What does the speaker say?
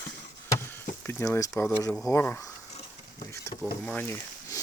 Піднялись, правда, вже вгору. Їх тепло виманює.